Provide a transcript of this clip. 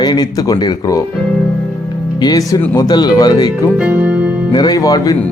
பயணித்துக் கொண்டிருக்கிறோம். இயேசுவின் முதல் வருகைக்கும் நிறைவாழ்வின்